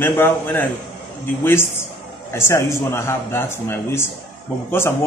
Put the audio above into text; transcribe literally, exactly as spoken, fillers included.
Remember when I the waist, I say I use one and a half dart for my waist, but because I'm